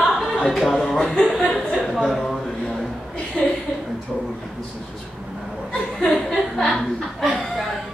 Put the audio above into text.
I got on and I told him that this is just for an hour. And I leave.